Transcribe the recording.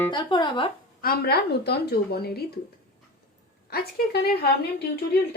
তারপর আবার আমরা নূতন যৌবনেরই দূত। আজকের গানের হারমোনিয়াম টিউটোরিয়ালটা।